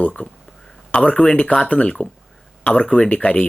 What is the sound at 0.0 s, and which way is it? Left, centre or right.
Speech, left.